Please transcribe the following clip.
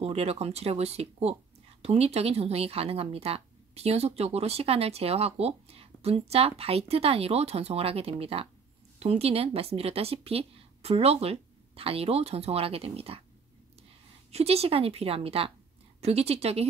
오류를 검출해 볼 수 있고 독립적인 전송이 가능합니다. 비연속적으로 시간을 제어하고 문자 바이트 단위로 전송을 하게 됩니다. 동기는 말씀드렸다시피 블록을 단위로 전송을 하게 됩니다. 휴지 시간이 필요합니다. 불규칙적인